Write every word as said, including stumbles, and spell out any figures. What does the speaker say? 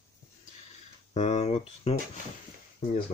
А, вот, ну, не знаю.